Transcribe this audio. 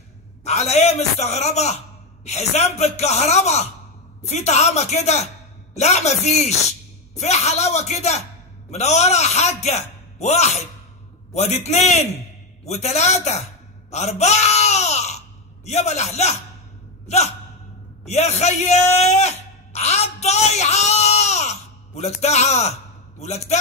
على إيه مستغربة؟ حزام بالكهرباء. في طعامة كده؟ لا مفيش. في حلاوة كده؟ منورة يا حاجة. واحد وادي اتنين وتلاتة أربعة. يابا لا لا لا يا خييه عالضيعة. ولك تعا ولك.